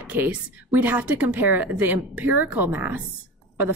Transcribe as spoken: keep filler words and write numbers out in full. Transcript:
Case, we'd have to compare the empirical mass, or the